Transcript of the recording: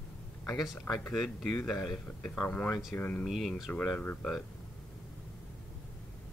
I guess I could do that if I wanted to in the meetings or whatever, but.